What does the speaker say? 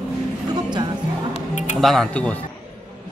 뜨겁지 않았어? 난 안 뜨거웠어.